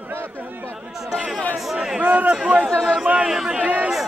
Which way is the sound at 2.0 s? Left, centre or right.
Right.